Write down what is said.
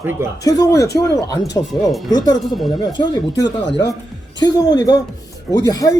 그러니까. 최성원이가 최원영을 안 쳤어요. 그렇다는 뜻은 뭐냐면 최원영이 못해졌다가 아니라 최성원이가 어디 하이.